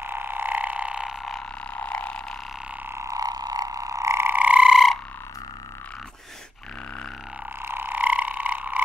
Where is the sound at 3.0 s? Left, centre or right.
Right.